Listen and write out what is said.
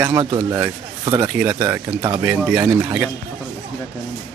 أحمد ولا الفترة الأخيرة كان تعبان بيعاني من حاجة؟ يعني الفترة الأخيرة كان.